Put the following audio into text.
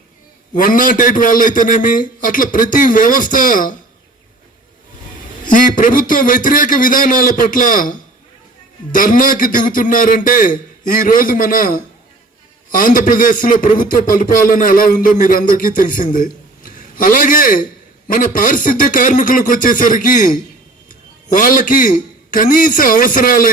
108 వాళ్ళైతేనేమి, అట్లా ప్రతి వ్యవస్థ ఈ ప్రభుత్వ వ్యతిరేక విధానాల పట్ల ధర్నాకి దిగుతున్నారంటే ఈరోజు మన ఆంధ్రప్రదేశ్లో ప్రభుత్వ పరిపాలన ఎలా ఉందో మీరందరికీ తెలిసిందే. అలాగే మన పారిశుద్ధ్య కార్మికులకు వచ్చేసరికి వాళ్ళకి కనీస అవసరాలు.